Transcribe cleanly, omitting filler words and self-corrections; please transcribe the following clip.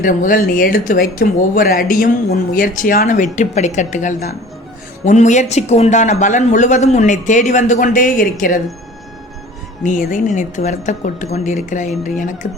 இன்று முதல் நீ எடுத்து வைக்கும் ஒவ்வொரு அடியும் உன் முயற்சியான வெற்றி படிக்கட்டுகள் தான். உன் முயற்சிக்கு உண்டான பலன் முழுவதும் உன்னை தேடி வந்து கொண்டே இருக்கிறது. நீ எதை நினைத்து வருத்தப்பட்டு கொண்டிருக்கிறாய் என்று எனக்கு